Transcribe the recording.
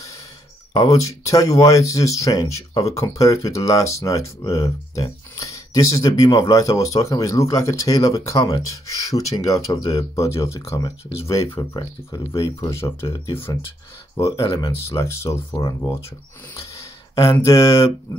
I will tell you why it is strange. I will compare it with the last night then. This is the beam of light I was talking about. It looked like a tail of a comet shooting out of the body of the comet. It's vapor practically, vapors of the different elements like sulfur and water. And